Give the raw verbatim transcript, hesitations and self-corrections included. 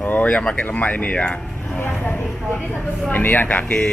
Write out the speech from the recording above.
Oh, yang pakai lemak ini ya. Ini yang daging.